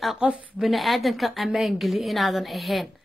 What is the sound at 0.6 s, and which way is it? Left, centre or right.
A woman's voice, centre.